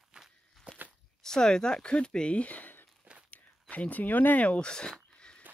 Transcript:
So that could be painting your nails.